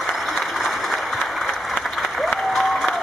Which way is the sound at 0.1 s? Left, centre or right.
Centre.